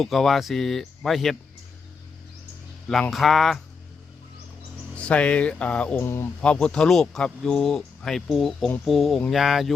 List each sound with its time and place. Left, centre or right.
0.0 s speech: centre
3.1 s speech: centre
4.9 s speech: centre
6.0 s speech: left
6.4 s speech: centre